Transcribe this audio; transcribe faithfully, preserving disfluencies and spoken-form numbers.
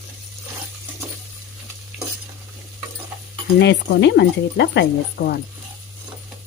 అన్నీ వేసుకొని మంచిగా ఇట్లా ఫ్రై చేసుకోవాలి.